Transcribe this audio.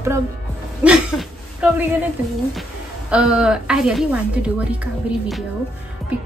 Probably gonna do, I really want to do a recovery video.